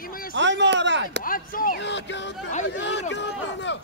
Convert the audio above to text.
Ajmo, Rad! Jaka odbrana, jaka odbrana!